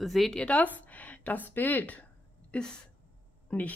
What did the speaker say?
Seht ihr das? Das Bild ist nicht